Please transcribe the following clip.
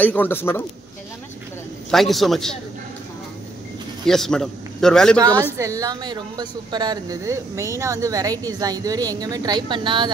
Counters madam. எல்லாமே சூப்பராக இருந்துச்சு. Thank you so much. Yes madam, your valuable comments. Stalls எல்லாமே ரொம்ப சூப்பராக இருந்தது. மெயினாக வந்து வெரைட்டிஸ் தான். இதுவரை எங்கேயுமே ட்ரை பண்ணாத.